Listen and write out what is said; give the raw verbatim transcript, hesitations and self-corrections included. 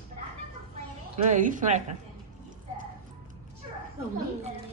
Yeah, you smacking.